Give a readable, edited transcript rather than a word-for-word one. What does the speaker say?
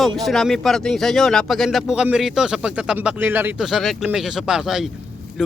Gusto namin parating sa inyo. Napaganda po kami rito sa pagtatambak nila rito sa reclamation sa Pasay.